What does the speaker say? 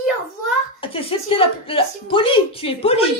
Au revoir. C'était la poli, tu es poli.